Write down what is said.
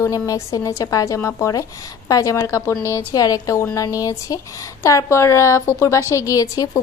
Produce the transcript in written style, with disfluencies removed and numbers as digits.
উনি ম্যাক্সের নিচে পায়জামা পরে, পায়জামার কাপড় নিয়েছি আর একটা ওড়না নিয়েছি। তারপর ফুপুর বাসায় গিয়েছি।